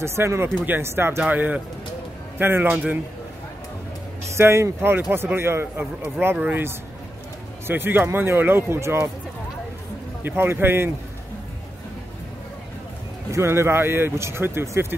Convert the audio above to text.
The same number of people getting stabbed out here than in London. Same probably possibility of robberies. So if you got money or a local job, you're probably paying, if you want to live out here, which you could do, 50